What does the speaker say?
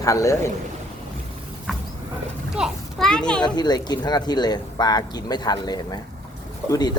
ทันเลย กินนี่อาทิตย์เลยกินทั้งอาทิตย์เลยปลากินไม่ทันเลยเห็นไหม ดูดิ